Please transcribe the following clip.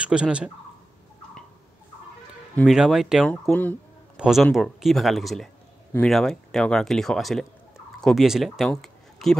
Question আছে, মীৰাবাই তেওঁৰ কোন ভজনবোৰ কি ভাষাত লিখিছিলে? মীৰাবাই তেওঁ এগৰাকী লিখক আছিলে, কবি আছিলে, তেওঁ কি?